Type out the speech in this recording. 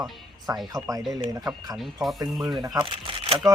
ใส่เข้าไปได้เลยนะครับ ขันพอตึงมือนะครับ แล้วก็